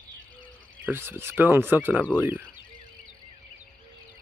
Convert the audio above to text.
They're spelling something, I believe.